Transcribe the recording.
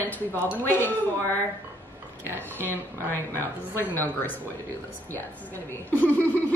We've all been waiting for. Get in my mouth. This is like no graceful way to do this. Yeah, this is gonna be.